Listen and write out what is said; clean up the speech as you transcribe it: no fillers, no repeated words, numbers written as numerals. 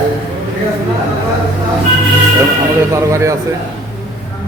এবং আমাদের কাছে আরও গাড়ি আছে।